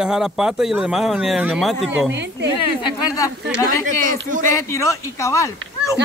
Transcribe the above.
Dejar a pata y los demás van a ir en neumático. Miren, ¿se acuerda? La vez que usted se tiró y cabal.